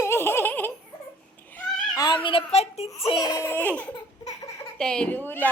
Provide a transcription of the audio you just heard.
ആമിനെ പറ്റിച്ചേ, തരൂല.